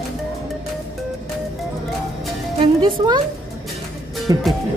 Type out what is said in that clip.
And this one?